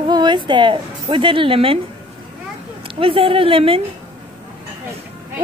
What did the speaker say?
What was that? Was that a lemon? Was that a lemon?